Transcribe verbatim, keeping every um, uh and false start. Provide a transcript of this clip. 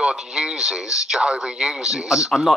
God uses, Jehovah uses. I'm, I'm not.